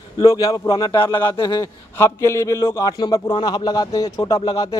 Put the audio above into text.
लोग यहाँ पर पुराना टायर लगाते हैं। हब के लिए भी लोग 8 नंबर पुराना हब लगाते हैं, छोटा हब लगाते हैं।